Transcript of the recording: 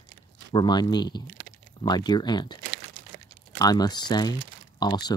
Remind me of my dear aunt. I must say also.